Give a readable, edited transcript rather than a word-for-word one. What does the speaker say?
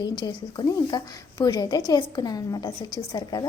Clean చేసేసుకుని ఇంకా పూజ అయితే చేసుకున్నాను అనమాట. సో చూసారు కదా.